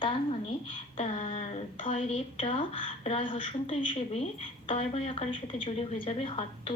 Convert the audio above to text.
তার মানে থয় রেপটা রয় হসন্ত হিসেবে তয় বয় আকারের সাথে জুড়ে হয়ে যাবে হত্য।